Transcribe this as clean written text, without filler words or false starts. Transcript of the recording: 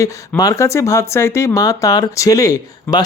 মার কাছে ভাত চাইতেই মা তার ছেলে বা।